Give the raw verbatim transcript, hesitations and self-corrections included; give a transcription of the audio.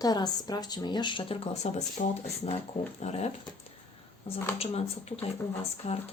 Teraz sprawdźmy jeszcze tylko osoby spod znaku ryb. Zobaczymy, co tutaj u Was karty.